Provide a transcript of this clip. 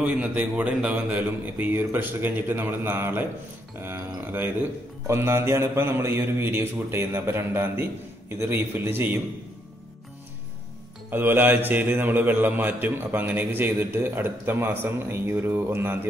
ഇന്നത്തെ കൂടെ ഉണ്ടാവും എന്തായാലും. ഇപ്പം ഈ ഒരു പ്രഷർ കഴിഞ്ഞിട്ട് നമ്മൾ നാളെ, അതായത് 1-ാം തീയതിയാണ് ഇപ്പം നമ്മൾ ഈ ഒരു വീഡിയോ ഷൂട്ട് ചെയ്യുന്നത്. അപ്പം 2-ാം തീയതി ഇത് റീഫില്ല് ചെയ്യും. അതുപോലെ ആഴ്ചയിൽ നമ്മൾ വെള്ളം മാറ്റും. അപ്പം അങ്ങനെയൊക്കെ ചെയ്തിട്ട് അടുത്ത മാസം ഈ ഒരു 1-ാം തീയതി.